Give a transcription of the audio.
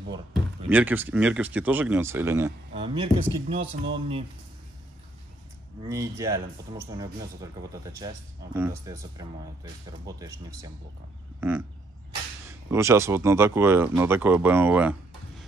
Сбор. Меркевский тоже гнется или нет? Меркевский гнется, но он не идеален, потому что у него гнется только вот эта часть, а вот это остается прямой. То есть ты работаешь не всем блоком. Ну, сейчас вот на такое BMW.